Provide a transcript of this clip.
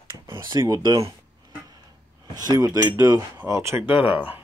And see what they do. I'll check that out.